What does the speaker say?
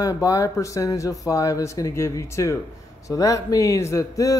By a percentage of 5, it's going to give you 2. So that means that this